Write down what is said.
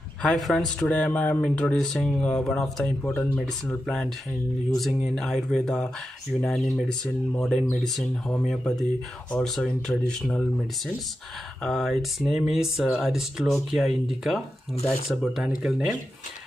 Hi friends, today I am introducing one of the important medicinal plant in using in Ayurveda, Unani medicine, modern medicine, homeopathy, also in traditional medicines. Its name is Aristolochia indica. That's a botanical name.